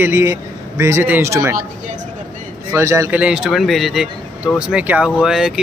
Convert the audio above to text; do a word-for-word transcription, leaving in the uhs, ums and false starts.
के लिए भेजे थे instrument, first dial के लिए इंस्ट्रूमेंट भेजे थे। तो उसमें क्या हुआ है कि।